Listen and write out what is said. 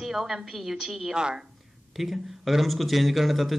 COMPUTER। ठीक है, अगर हम उसको चेंज करना चाहते हैं।